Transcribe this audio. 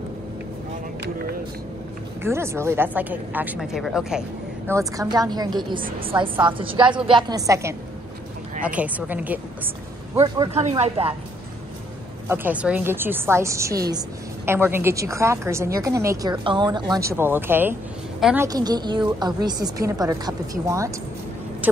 I want Gouda is. Gouda's really, that's like actually my favorite. Okay, now let's come down here and get you sliced sausage. You guys will be back in a second. Okay. Okay, so we're gonna get, we're coming right back. Okay, so we're gonna get you sliced cheese and we're gonna get you crackers and you're gonna make your own Lunchable, okay? And I can get you a Reese's peanut butter cup if you want.